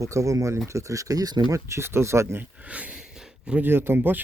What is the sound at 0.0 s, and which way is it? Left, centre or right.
Speech, right.